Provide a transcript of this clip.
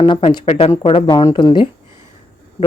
పంచిపెట్టడానికి కూడా బాగుంటుంది.